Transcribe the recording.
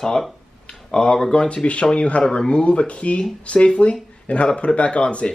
Top. We're going to be showing you how to remove a key safely and how to put it back on safely.